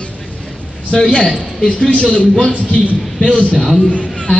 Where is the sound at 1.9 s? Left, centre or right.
Left.